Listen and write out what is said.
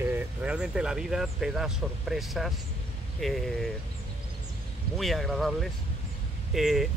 Realmente la vida te da sorpresas muy agradables.